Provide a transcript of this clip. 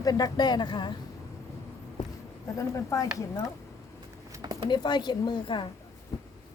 เป็นดักแด้นะคะ แล้วก็นี่เป็นฝ้ายเขียนเนาะ อันนี้ฝ้ายเขียนมือค่ะ